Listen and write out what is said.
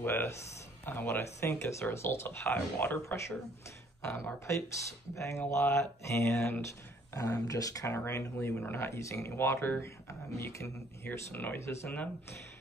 With what I think is a result of high water pressure. Our pipes bang a lot, and just kind of randomly when we're not using any water, you can hear some noises in them.